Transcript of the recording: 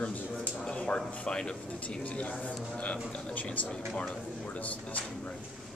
Terms of the heart and fight of the teams that you've gotten a chance to be a part of, where does this team rank?